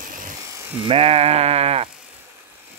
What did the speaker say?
Мә.